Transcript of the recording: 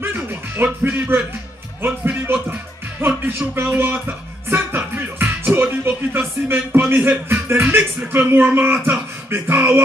Me do a hunt for the bread, hunt for the butter, hunt the sugar and water. Center me just throw the bucket of cement for me head, then mix little more mortar. Because